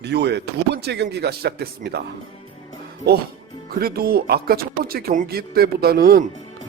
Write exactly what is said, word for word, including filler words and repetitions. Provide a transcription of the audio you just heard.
리오의 두 번째 경기가 시작됐습니다. 어, 그래도 아까 첫 번째 경기 때보다는